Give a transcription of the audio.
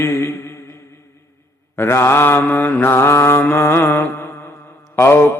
RAM نام۔